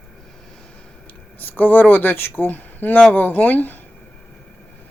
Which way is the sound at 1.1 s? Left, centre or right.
Left.